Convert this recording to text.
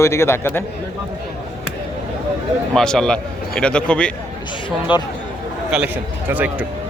ওইদিকে ধাক্কা দেন। মাশাআল্লাহ, এটা তো খুবই সুন্দর কালেকশন। চাচা একটু।